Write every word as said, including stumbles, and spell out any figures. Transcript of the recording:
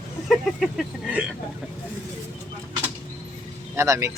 Nata mix.